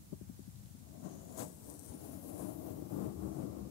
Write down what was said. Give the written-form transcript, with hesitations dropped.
(no speech)